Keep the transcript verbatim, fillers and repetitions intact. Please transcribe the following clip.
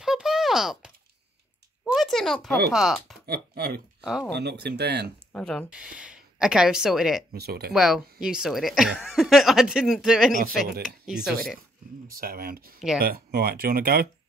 pop up? Why did it not pop Oh. up? Oh, oh, Oh. I knocked him down. Hold on. Okay, we've sorted it. We sorted it. Well, you sorted it. Yeah. I didn't do anything. I sorted it. You You sorted it. Sat around. Yeah. But, right, do you want to go?